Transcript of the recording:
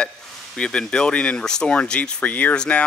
We have been building and restoring Jeeps for years now.